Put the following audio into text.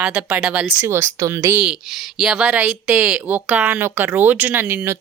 బాధపడవలసి వస్తుంది. ఎవరైతే ఒకానొక రోజున నిన్ను